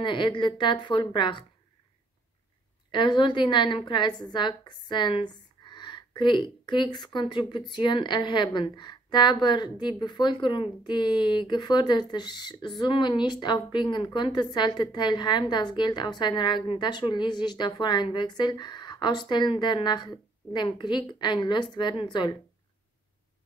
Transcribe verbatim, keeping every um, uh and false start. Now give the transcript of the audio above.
Edle Tat vollbracht. Er sollte in einem Kreis Sachsens Kriegskontribution erheben. Da aber die Bevölkerung die geforderte Summe nicht aufbringen konnte, zahlte Theilheim das Geld aus seiner eigenen Tasche und ließ sich davor einen Wechsel ausstellen, der nach dem Krieg eingelöst werden soll.